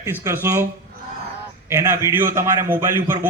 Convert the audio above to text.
Practice કરશો? એના video તમારે મોબાઈલ ઉપર.